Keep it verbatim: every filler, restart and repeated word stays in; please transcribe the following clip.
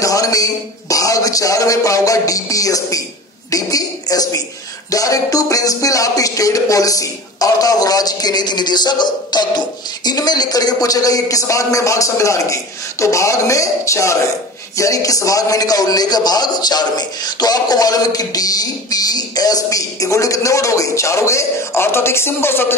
संविधान में भाग चार में पढ़ा होगा D P S P, D P S P directive principle of state policy, अर्थात राज्य के नीति निर्देशक तत्व। इनमें लिख करके पूछेगा ये किस भाग में भाग संविधान के, तो भाग में चार है, यानी किस भाग में इनका उल्लेख है, भाग चार में। तो आपको मालूम है कि D P S P equal to कितने वर्ड हो गए, चार हो गए, अर्थात एक सिंपल सा।